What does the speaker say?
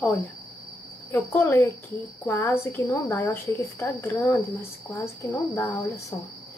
Olha, eu colei aqui, quase que não dá. Eu achei que ia ficar grande, mas quase que não dá, olha só.